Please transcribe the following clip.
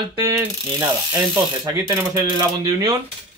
Ni nada. Entonces, aquí tenemos el eslabón de unión.